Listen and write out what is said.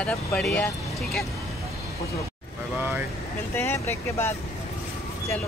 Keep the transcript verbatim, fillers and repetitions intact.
बढ़िया, ठीक है, बाय बाय। मिलते हैं ब्रेक के बाद। चलो।